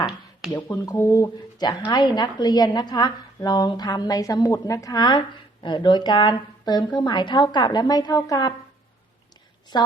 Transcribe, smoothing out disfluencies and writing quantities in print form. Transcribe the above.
เดี๋ยวคุณครูจะให้นักเรียนนะคะ ลองทำในสมุดนะคะโดยการเติมเครื่องหมายเท่ากับและไม่เท่ากับ